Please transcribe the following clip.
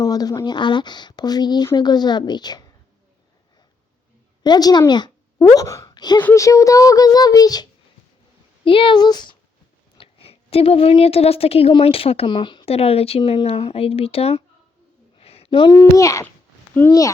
Ładowanie, ale powinniśmy go zabić. Leci na mnie! Jak mi się udało go zabić! Jezus! Typo pewnie teraz takiego mindfucka ma. Teraz lecimy na 8-bita. No nie! Nie!